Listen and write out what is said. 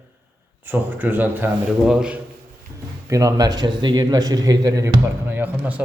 Çox gözəl təmiri var. Bina mərkəzdə yerləşir, Heydər Əliyev parkına yaxın məsafədə.